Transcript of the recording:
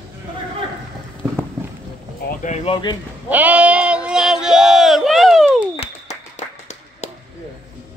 All day, Logan. Oh, Logan! Woo!